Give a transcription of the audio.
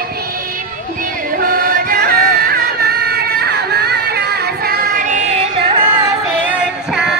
दिल हो जहाँ हमारा हमारा सारे जहाँ से अच्छा।